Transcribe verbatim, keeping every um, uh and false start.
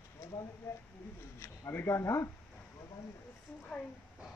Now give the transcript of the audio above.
Abegan ha?